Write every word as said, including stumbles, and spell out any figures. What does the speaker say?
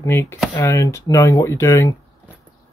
Technique and knowing what you're doing.